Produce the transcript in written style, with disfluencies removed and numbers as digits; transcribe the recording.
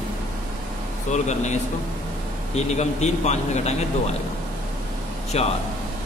Solve कर लेंगे इसको, 3 एकम 3, 5 में घटाएंगे 2 आएगा 4।